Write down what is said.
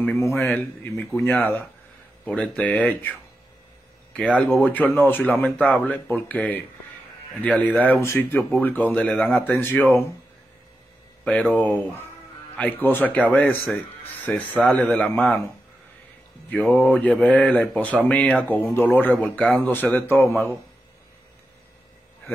Mi mujer y mi cuñada por este hecho, que es algo bochornoso y lamentable porque en realidad es un sitio público donde le dan atención, pero hay cosas que a veces se sale de la mano. Yo llevé a la esposa mía con un dolor revolcándose de estómago.